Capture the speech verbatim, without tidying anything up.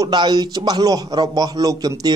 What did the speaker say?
ដៅច្បាស់លាស់របស់លោកជំទាវ។